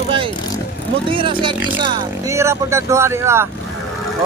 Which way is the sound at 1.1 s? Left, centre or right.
Right.